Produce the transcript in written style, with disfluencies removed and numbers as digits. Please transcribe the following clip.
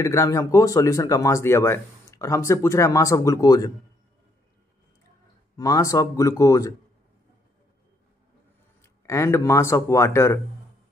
ग्राम हमको सॉल्यूशन का मास दिया हुआ है और हमसे पूछ रहा है mass of glucose, mass of glucose and mass of water।